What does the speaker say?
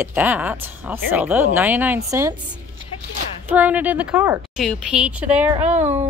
Get that. I'll sell those. 99 cents. Heck yeah. Throwing it in the cart. To peach their own.